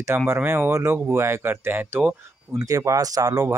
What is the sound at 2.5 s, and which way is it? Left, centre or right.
Speech, right.